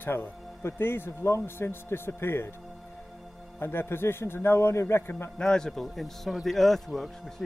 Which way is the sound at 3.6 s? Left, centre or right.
Left.